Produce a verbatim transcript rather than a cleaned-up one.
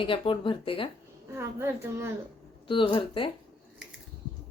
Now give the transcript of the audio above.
काय पोट भरते का? हा, भरतो मला. तुझं भरते.